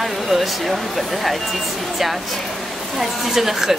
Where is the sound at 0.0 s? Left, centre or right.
Centre.